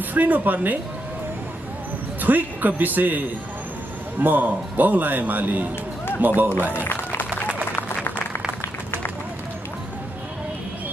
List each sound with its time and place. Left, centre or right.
0.1 s a man's voice: right
2.2 s a man's voice: right
4.2 s a man's voice: right
6.7 s music: left